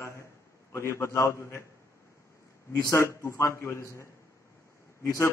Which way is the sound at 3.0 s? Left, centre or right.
Left.